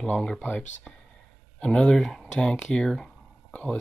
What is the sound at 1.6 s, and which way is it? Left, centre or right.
Speech, centre.